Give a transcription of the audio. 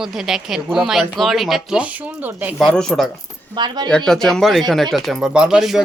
মধ্যে দেখেন, ও মাই গড, এটা কি সুন্দর দেখেন। 1200 টাকা। বারবারই একটা চেম্বার, এখানে একটা চেম্বার, বারবারই।